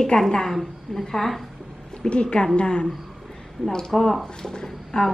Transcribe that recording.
การดามนะคะ วิธีการดาม เราก็ เอา